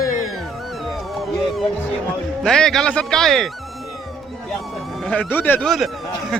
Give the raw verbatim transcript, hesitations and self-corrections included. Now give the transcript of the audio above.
नाही, गलासात काय आहे? दूध आहे, दूध.